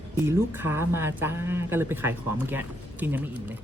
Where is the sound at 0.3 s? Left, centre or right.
Centre.